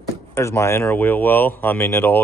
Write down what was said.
There's my inner wheel well. I mean, it all